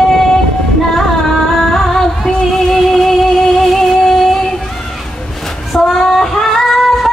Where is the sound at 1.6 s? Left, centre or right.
Centre.